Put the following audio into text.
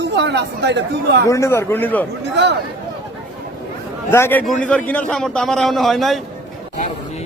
ঘূর্ণিঝড়, ঘূর্ণিঝড়। যাক, এই ঘূর্ণিঝড় কেনার সামর্থ্য আমার এখনো হয় নাই।